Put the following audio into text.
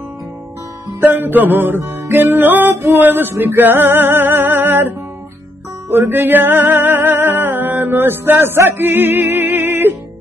Tanto amor que no puedo explicar, porque ya no estás aquí.